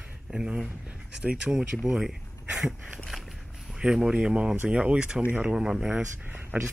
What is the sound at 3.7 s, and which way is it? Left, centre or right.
Speech, centre.